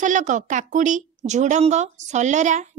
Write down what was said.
ଲୋକ କାକୁଡ଼ି, ଝୁଡ଼ଙ୍ଗ, ସଲରା।